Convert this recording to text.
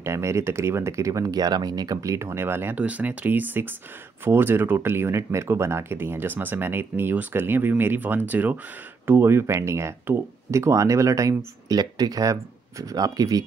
है। मेरी तकरीबन तकरीबन 11 महीने कंप्लीट होने वाले हैं। तो इसने 3640 टोटल यूनिट मेरे को बना के दी हैं, जिसमें से मैंने इतनी यूज़ कर ली है, अभी मेरी 102 अभी पेंडिंग है। तो देखो आने वाला टाइम इलेक्ट्रिक है, आपकी।